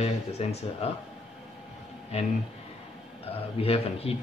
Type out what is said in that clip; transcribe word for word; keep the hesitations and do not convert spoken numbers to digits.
The sensor are, and uh, we have a heat.